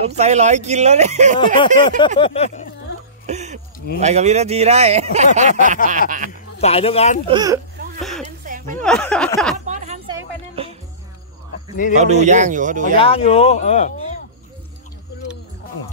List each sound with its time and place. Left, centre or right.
0.0 s speech: right
1.9 s speech: centre
3.3 s a sound: right
4.0 s speech: right
6.6 s speech: left
7.2 s speech: centre
8.0 s a sound: centre
8.5 s a sound: right
8.8 s speech: centre
9.7 s a sound: right
10.0 s music: centre
11.9 s speech: right
12.9 s speech: left